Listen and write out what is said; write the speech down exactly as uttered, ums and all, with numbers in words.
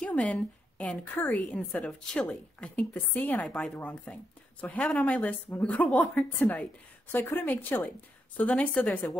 Cumin and curry instead of chili. I think the C and I buy the wrong thing. So I have it on my list when we go to Walmart tonight. So I couldn't make chili. So then I stood there and said, well,